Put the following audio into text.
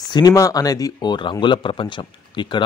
Cinema అనేది ఓ రంగుల ప్రపంచం. ఇక్కడ.